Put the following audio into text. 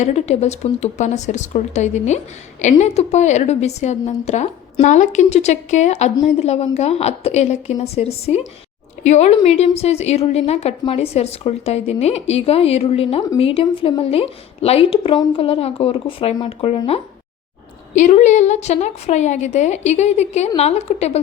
2 table spoon ತುಪ್ಪನ ಸೇರಿಸ್ಕೊಳ್ತಾ ಇದ್ದೀನಿ. ಎಣ್ಣೆ ತುಪ್ಪ ಎರಡು ಬಿಸಿ ಆದ ನಂತರ 4 ಇಂಚು ಚಕ್ಕೆ, 15 ಲವಂಗ, 10 ಏಲಕ್ಕಿನ ಸೇರಿಸಿ 7 ಮೀಡಿಯಮ್ ಸೈಜ್ ಈರುಳ್ಳಿನ ಕಟ್ ಮಾಡಿ ಸೇರಿಸ್ಕೊಳ್ತಾ ಇದ್ದೀನಿ. ಈಗ ಈರುಳ್ಳಿನ ಮೀಡಿಯಮ್ ಫ್ಲೇಮಲ್ಲಿ light brown colour ಆಗೋವರೆಗೂ ಫ್ರೈ ಮಾಡ್ಕೊಳ್ಳೋಣ. ಈರುಳ್ಳಿ ಎಲ್ಲ ಚೆನ್ನಾಗಿ ಫ್ರೈ ಆಗಿದೆ. ಈಗ ಇದಕ್ಕೆ 4 ಟೇಬಲ್